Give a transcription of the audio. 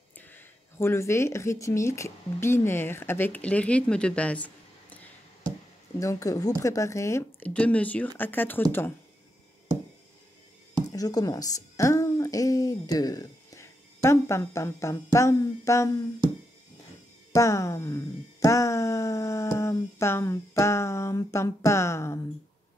Relevé rythmique binaire avec les rythmes de base. Donc, vous préparez deux mesures à quatre temps. Je commence. 1 et 2. Pam, pam, pam, pam, pam, pam. Pam, pam, pam, pam, pam, pam.